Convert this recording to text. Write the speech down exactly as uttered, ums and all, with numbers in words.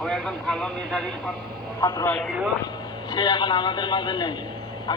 ও একজন ভালো মেধাবী ছাত্র ছিল, সে এখন আমাদের মাঝে নেই।